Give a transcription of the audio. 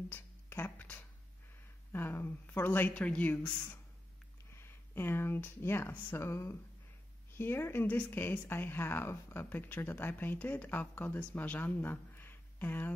Kept for later use. And yeah, so here in this case I have a picture that I painted of Goddess Marzanna as